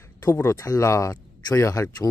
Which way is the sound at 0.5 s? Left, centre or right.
Left.